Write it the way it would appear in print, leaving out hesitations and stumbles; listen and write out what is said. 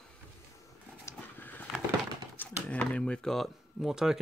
And then we've got more tokens.